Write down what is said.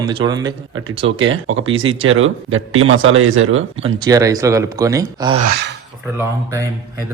ఉంది చూడండి, but it's okay. ఒక పీస్ ఇచ్చారు, గట్టిగా మసాలా వేసారు, మంచిగా రైస్ లో కలుపుకొని. After long time.